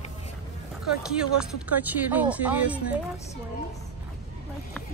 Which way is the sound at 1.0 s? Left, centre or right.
Centre.